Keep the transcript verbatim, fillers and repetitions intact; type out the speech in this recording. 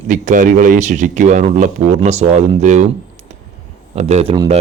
ധിക്കാരികളെയും ശിക്ഷിക്കുവാനുള്ള പൂർണ്ണ സ്വാതന്ത്ര്യവും അദ്ദേഹത്തിനുണ്ടായിരുന്നു.